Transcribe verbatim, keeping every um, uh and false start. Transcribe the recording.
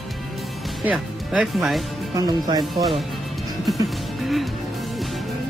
Thế à? Đấy không phải, con đồng xoài to rồi.